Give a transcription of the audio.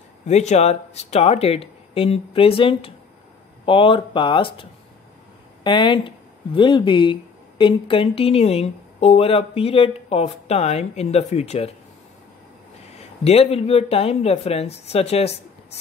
which are started in present or past and will be in continuing over a period of time in the future. There will be a time reference such as